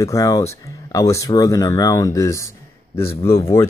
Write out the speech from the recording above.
The clouds, I was swirling around this blue vortex.